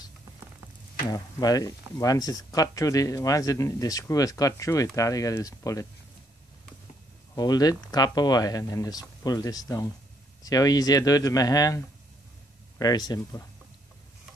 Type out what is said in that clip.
Now, but once it's cut through, the screw is cut through it, all you gotta do is pull it. Hold it, copper wire, and then just pull this down. See how easy I do it with my hand? Very simple.